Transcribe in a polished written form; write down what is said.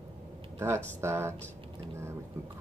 That's that, and then we can